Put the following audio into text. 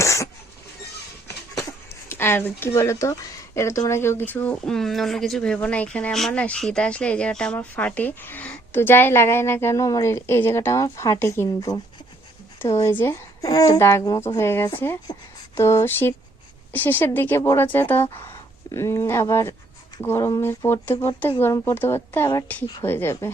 আর কি বলতো, এটা তোমরা কেউ কিছু অন্য কিছু ভেবো না, এখানে আমার না শীত আসলে এই জায়গাটা আমার ফাটে, তো যাই লাগাই না কেন আমার এই জায়গাটা আমার ফাটে কিন্তু। তো এই যে একটা দাগ মতো হয়ে গেছে, তো শীত শেষের দিকে পড়েছে, তো আবার গরমের পড়তে পড়তে, গরম পড়তে পড়তে আবার ঠিক হয়ে যাবে।